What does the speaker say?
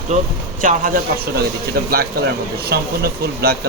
তো 4500 টাকা দিচ্ছে। এটা ব্ল্যাক কালারের মধ্যে, সম্পূর্ণ ফুল ব্ল্যাক।